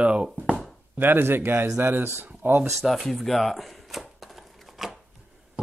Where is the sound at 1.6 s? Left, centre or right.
Right.